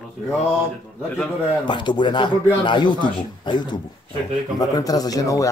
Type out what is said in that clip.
Jo, zatím to jde, no. Pak to bude na YouTube. Na YouTube. My půjdeme teda za ženou, já.